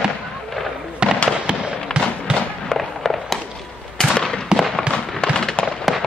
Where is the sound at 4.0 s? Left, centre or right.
Centre.